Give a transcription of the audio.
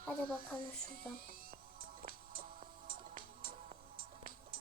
Hadi bakalım şuradan.